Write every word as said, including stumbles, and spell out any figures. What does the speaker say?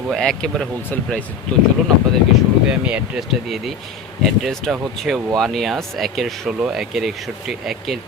একেবারে হোলসেল প্রাইসে। তো চলুন, আপনাদেরকে শুরুতে আমি অ্যাড্রেসটা দিয়ে দিই। অ্যাড্রেসটা হচ্ছে ওয়ান ইয়াস, একের ষোলো, একের একষট্টি, একের।